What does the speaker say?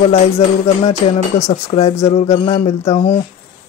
को लाइक ज़रूर करना, चैनल को सब्सक्राइब ज़रूर करना। मिलता हूँ।